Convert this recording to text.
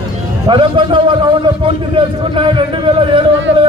11వ round పూర్తి చేసుకున్నాయి. 2700.